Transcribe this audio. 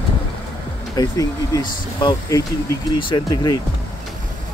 I think it is about 18 degrees centigrade.